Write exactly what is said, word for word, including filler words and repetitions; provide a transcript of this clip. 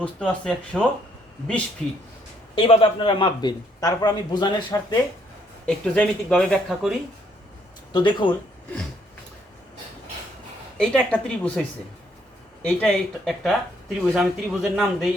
প্রস্থ আছে একশো বিশ ফিট। এইভাবে আপনারা মাপবেন। তারপর আমি বোঝানোর স্বার্থে একটু জ্যামিতিকভাবে ব্যাখ্যা করি। তো দেখুন, এইটা একটা ত্রিভুজ হয়েছে, এইটা একটা ত্রিভুজ। আমি ত্রিভুজের নাম দেই।